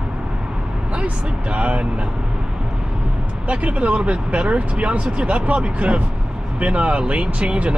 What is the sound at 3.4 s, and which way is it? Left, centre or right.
Speech, right.